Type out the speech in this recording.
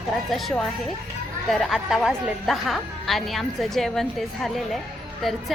11चा show आहे, तर आता वाजले 10 आणि आमचं जेवण ते झालेलं आहे. तर.